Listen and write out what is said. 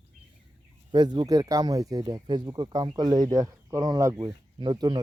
ফেসবুকের কাম হয়েছে এটা। ফেসবুকের কাম করলে এইটা করণ লাগবে নতুন।